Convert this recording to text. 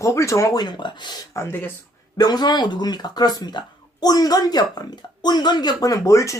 법을 정하고 있는 거야. 안 되겠어. 명성황후 누굽니까? 그렇습니다. 온건개혁파입니다. 온건개혁파는 뭘